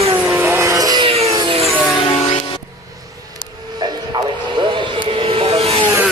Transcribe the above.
And Alex Burness in 11th.